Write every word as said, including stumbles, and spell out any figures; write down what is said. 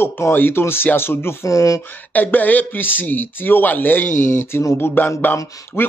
Kan èyí tó ń ṣe aṣojú fún ẹgbẹ́ A P C tí ó wà lẹ́yìn Tinubu gbámgbám.